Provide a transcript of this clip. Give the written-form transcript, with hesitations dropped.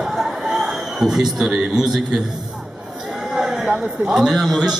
U historiji muzike. I nemamo više.